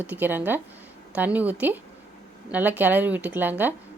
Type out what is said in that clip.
ஊற்றிக்கிறேங்க. தண்ணி ஊற்றி நல்லா கிளறி விட்டுக்கலாங்க.